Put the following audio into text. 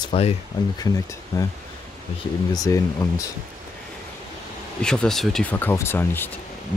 2 angekündigt, ne? Habe ich eben gesehen und ich hoffe, das wird die Verkaufszahl nicht.